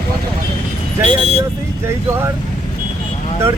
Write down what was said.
જય આદિવાસી, જય જોહાર.